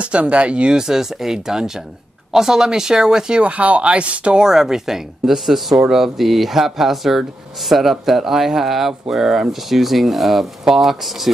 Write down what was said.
System that uses a donjon. Also, let me share with you how I store everything. This is sort of the haphazard setup that I have, where I'm just using a box to